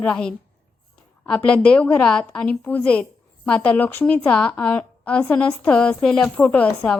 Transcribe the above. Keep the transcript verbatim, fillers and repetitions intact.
राहील. आपल्या देवघरात आणि पूजेत माता लक्ष्मीचा आसनस्थ असलेला फोटो असावा.